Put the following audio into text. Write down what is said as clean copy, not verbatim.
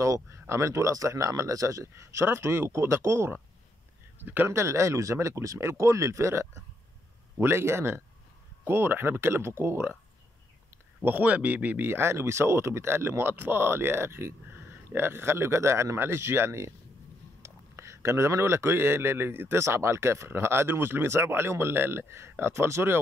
اهو عمالين تقول أصل إحنا عملنا شرفتوا إيه؟ ده كورة. الكلام ده للأهلي والزمالك والاسماعيلي كل الفرق، وليا أنا كورة، إحنا بنتكلم في كورة. واخويا بيعاني وبيصوت وبيتألم، وأطفال يا أخي، يا أخي خلي كده يعني، معلش يعني. كانوا زمان يقول لك إيه تصعب على الكافر، هادي المسلمين صعبوا عليهم أطفال سوريا.